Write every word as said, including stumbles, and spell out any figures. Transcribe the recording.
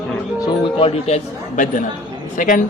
So we called it as Baidyanath. Second.